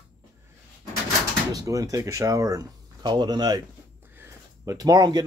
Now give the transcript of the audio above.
Just go ahead and take a shower and call it a night. But tomorrow I'm getting